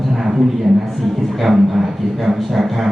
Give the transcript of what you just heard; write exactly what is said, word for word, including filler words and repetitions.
ฒนาผู้เรียนนะสี่กิจกรรมอ่ากิจกรรมวิชาการ